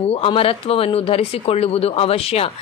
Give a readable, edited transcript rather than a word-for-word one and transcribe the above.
ಅಮರತ್ವವನ್ನು ಧರಿಸಿಕೊಳ್ಳುವುದು ಅವಶ್ಯ.